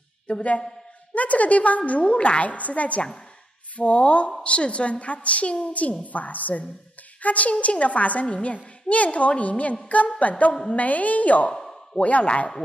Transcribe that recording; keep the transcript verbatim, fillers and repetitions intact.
对不对？那这个地方如来是在讲佛世尊，他清净法身，他清净的法身里面，念头里面根本都没有我要来。